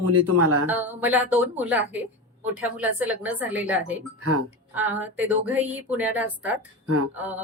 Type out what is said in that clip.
मुली तुम्हाला? मला दोन मुलं आहे. मोठ्या मुलाचं लग्न झालेलं आहे. ते दोघंही पुण्याला असतात.